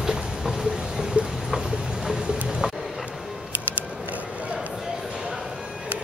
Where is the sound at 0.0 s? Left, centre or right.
Centre.